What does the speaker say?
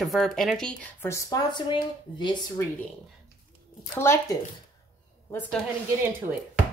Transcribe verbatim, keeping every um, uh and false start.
To Verb Energy for sponsoring this reading. Collective, let's go ahead and get into it.